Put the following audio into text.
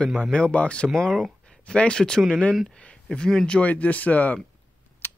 In my mailbox tomorrow. Thanks for tuning in. If you enjoyed this